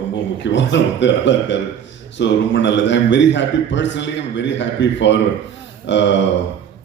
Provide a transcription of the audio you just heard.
ரொம்ப முக்கியமான ஒரு ஆளாக இருக்காரு. ஸோ ரொம்ப நல்லது. I am very happy personally, I'm very happy for.